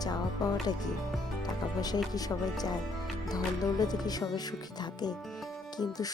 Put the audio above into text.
চাওয়া পাওয়াটা কি? টাকা পয়সায় কি সবাই চায়? ধন দৌলতে কি সবাই সুখী থাকে? কিন্তু।